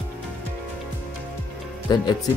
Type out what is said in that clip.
Then HCB